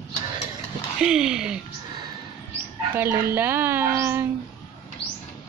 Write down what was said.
Palulang.